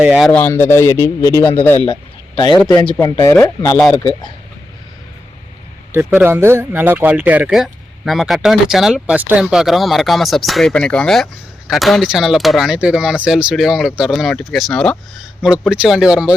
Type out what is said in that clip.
ஏர் வந்ததோ வெடி வந்ததோ இல்லை. டயர் தேஞ்சு போன டயரு நல்லாயிருக்கு. டிப்பர் வந்து நல்லா குவாலிட்டியாக இருக்குது. நம்ம கட்டவண்டி channel first time பார்க்குறவங்க மறக்காமல் சப்ஸ்கிரைப் பண்ணிக்கோங்க. கட்டவண்டி சேனலில் போடுற அனைத்து விதமான சேல்ஸ் வீடியோ உங்களுக்கு தொடர்ந்து நோட்டிஃபிகேஷன் வரும். உங்களுக்கு பிடிச்ச வண்டி வரும்போது.